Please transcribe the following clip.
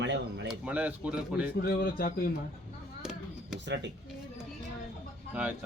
ಮಳೆ ಮಳೆ. ಮಳೆ ಸ್ಕೂಟರ್ ಕೊಡಿ. ಸ್ಕ್ರೂ ಡ್ರೈವರ್, ಚಾಕು ಇಮ್ಮ. ಉಸ್ರಟಿ. ಆಯ್ತು.